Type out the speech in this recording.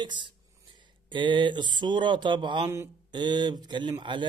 الصورة طبعا بتتكلم على.